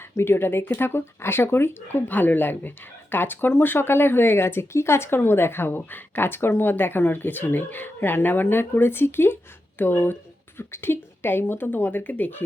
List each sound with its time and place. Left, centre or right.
0.1 s speech: left